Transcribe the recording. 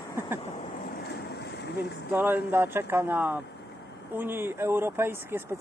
Więc Dorenda czeka na Unii Europejskie.